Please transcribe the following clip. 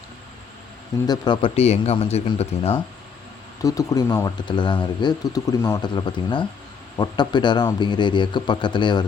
இந்த ப்ராப்பர்ட்டி எங்கே அமைஞ்சிருக்குன்னு பார்த்தீங்கன்னா தூத்துக்குடி மாவட்டத்தில் தாங்க இருக்குது. தூத்துக்குடி மாவட்டத்தில் பார்த்தீங்கன்னா ஒட்டப்பிடாரம் அப்படிங்கிற ஏரியாவுக்கு பக்கத்துலேயே வருது.